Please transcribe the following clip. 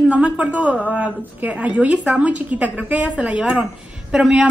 No me acuerdo que a Yoyi estaba muy chiquita, creo que ella se la llevaron. Pero mi